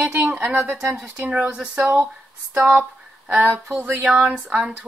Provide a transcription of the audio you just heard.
Knitting another 10-15 rows or so, stop, pull the yarns,